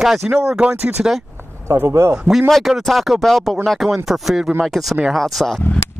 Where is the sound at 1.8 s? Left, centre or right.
Right.